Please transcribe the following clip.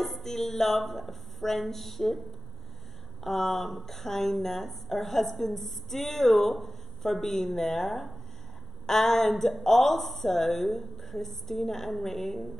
Honesty, love, friendship, kindness, her husband Stu for being there, and also Christina and Rain.